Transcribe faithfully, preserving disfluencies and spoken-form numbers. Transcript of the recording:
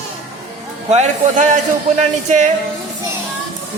খয়ের কোথায় আছে, উপর না নিচে?